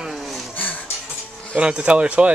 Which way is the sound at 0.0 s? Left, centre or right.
Centre.